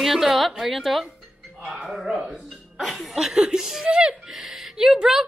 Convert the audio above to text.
You gonna throw up? Are you gonna throw up? I don't know. Oh, shit! You broke.